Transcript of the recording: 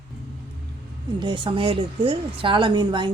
இன்றைய சமையலுக்கு சால மீன் வாங்கி.